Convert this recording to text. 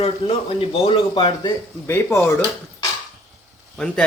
ಒಂಜಿ ಬೌಲುಗು ಪಾಡ್ದು ಬೇಯ್ಪಾವೊಡು. ಒಂತೆ.